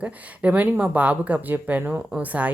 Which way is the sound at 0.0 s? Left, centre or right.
Centre.